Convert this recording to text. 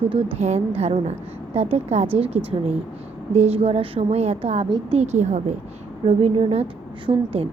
শুধু ধ্যান-ধারণা, তাতে কাজের কিছু নেই। দেশ গড়ার সময় এত আবেগ দিয়ে কী হবে? রবীন্দ্রনাথ শুনতেন।